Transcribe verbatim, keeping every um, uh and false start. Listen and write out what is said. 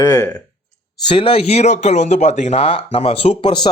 சில ஹீரோக்கள் வந்து பார்த்தீங்கன்னா நம்ம சூப்பர் ஸ்டார்.